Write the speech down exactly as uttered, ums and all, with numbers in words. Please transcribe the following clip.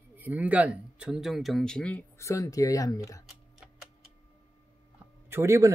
인간 존중 정신이 우선되어야 합니다. 조립은.